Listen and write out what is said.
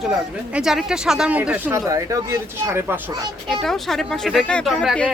চলে আসবে। এই যে আরেকটা সাদার মধ্যে সুন্দর, এটা সাদা, এটাও দিয়ে দিচ্ছি 550 টাকা। এটাও 550 টাকায় আপনারা পেয়ে।